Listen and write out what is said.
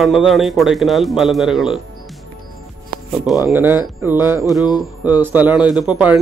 കാണുന്നതാണ് ഈ കൊടൈക്കനാൽ മലനിരകൾ. അപ്പോൾ അങ്ങനെ ഉള്ള ഒരു സ്ഥലമാണ് ഇതിപ്പോൾ.